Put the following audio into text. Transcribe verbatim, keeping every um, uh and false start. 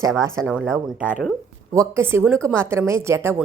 శవాసనంలో ఉంటారు. ఒక్క శివునికి మాత్రమే జట.